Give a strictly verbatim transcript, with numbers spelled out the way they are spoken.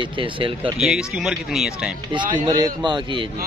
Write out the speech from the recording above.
बेचते हैं, सेल करते हैं। ये इसकी उम्र कितनी है इस टाइम? इसकी उम्र एक माह की है जी।